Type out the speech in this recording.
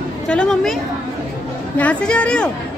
चलो मम्मी, यहाँ से जा रहे हो?